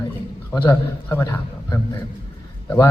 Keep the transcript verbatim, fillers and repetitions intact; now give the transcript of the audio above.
เองเขาจะค่อยมาถามเราเพิ่มเติม แต่ว่า